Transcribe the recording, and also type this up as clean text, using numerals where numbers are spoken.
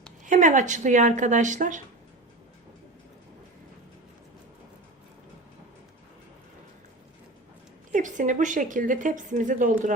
Hemen açılıyor arkadaşlar. Hepsini bu şekilde tepsimize dolduralım.